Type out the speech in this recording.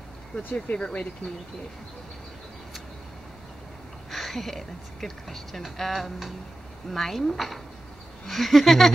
What's your favorite way to communicate? That's a good question. Mime?